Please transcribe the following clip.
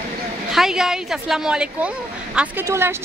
Hi guys, আসসালামু আলাইকুম। আজকে চলে আসছি।